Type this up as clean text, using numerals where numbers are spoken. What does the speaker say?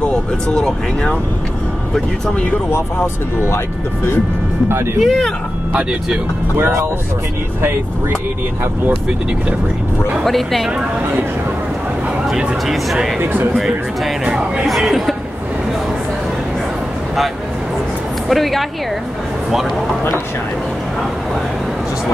It's a little hangout. But you tell me you go to Waffle House and like the food? I do. Yeah. I do too. Where else can you pay $3.80 and have more food than you could ever eat? What do you think? Keep the teeth straight. Wear your retainer. Hi. What do we got here? Water. Honey shine. It's just